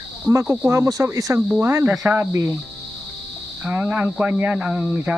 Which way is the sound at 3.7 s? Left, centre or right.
Right.